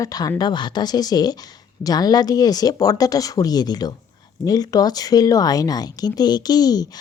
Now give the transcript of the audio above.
ঠান্ডা বাতাস এসে জানলা দিয়ে এসে পর্দাটা সরিয়ে দিল। নীল টর্চ ফেলল আয়নায়, কিন্তু এ কি?